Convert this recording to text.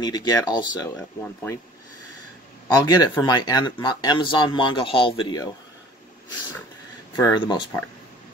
Need to get also at one point. I'll get it for my Amazon manga haul video, for the most part.